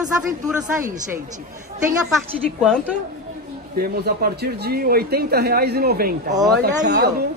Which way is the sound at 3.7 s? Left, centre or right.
Right.